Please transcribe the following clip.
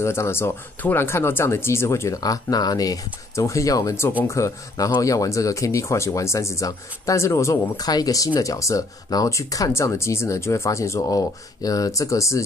12章的时候，突然看到这样的机制，会觉得啊，那呢怎么会要我们做功课，然后要玩这个 Candy Crush 玩30章？但是如果说我们开一个新的角色，然后去看这样的机制呢，就会发现说，哦，这个是。